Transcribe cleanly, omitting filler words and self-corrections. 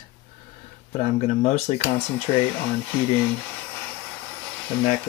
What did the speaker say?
But I'm going to mostly concentrate on heating the neck.